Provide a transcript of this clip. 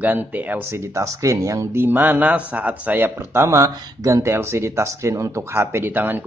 Ganti LCD touchscreen, yang dimana saat saya pertama ganti LCD touchscreen untuk HP di tanganku.